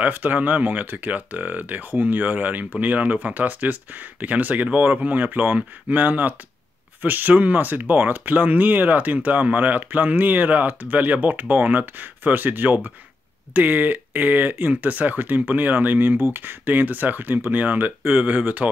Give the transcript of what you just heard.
Efter henne. Många tycker att det hon gör är imponerande och fantastiskt. Det kan det säkert vara på många plan, men att försumma sitt barn, att planera att inte amma det, att planera att välja bort barnet för sitt jobb, det är inte särskilt imponerande i min bok. Det är inte särskilt imponerande överhuvudtaget.